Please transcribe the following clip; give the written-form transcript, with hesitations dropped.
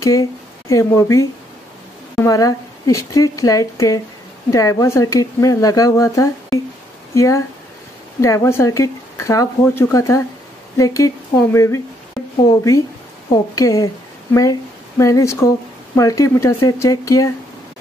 के MOB हमारा street light के ड्राइवर सर्किट में लगा हुआ था। यह ड्राइवर सर्किट खराब हो चुका था, लेकिन वो भी ओके है। मैंने इसको मल्टीमीटर से चेक किया।